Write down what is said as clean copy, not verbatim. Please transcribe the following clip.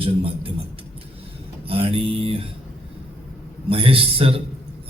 माध्यमात. आणि महेश सर.